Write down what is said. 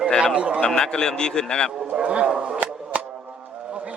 แต่น้ำหนักก็เริ่มดีขึ้นนะครับ นะ